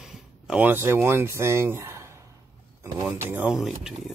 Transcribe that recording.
I want to say one thing, and one thing only to you.